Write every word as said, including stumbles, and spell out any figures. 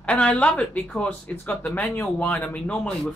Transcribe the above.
And I love it because it's got the manual wind. I mean, normally with